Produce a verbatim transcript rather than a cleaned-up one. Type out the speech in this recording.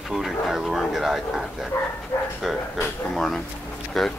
Food and can I lure him, get eye contact? Good, good. Good morning. Good.